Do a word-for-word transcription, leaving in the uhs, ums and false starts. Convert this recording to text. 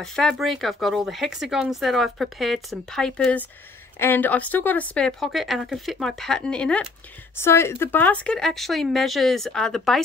Fabric, I've got all the hexagons that I've prepared, some papers, and I've still got a spare pocket and I can fit my pattern in it. So the basket actually measures uh, the base.